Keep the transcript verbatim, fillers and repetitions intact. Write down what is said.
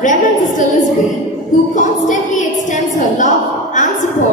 Reverend Sister Lisby, who constantly extends her love and support.